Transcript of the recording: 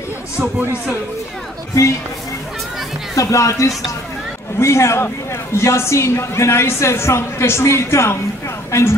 Sopori sir, tabla artist. We have Yasin Ganai sir from Kashmir Crown, and